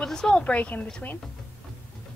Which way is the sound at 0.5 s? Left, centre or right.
Left.